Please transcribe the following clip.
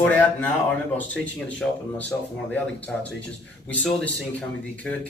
Out, no, I remember I was teaching at a shop and myself and one of the other guitar teachers, we saw this thing come with the Kurt.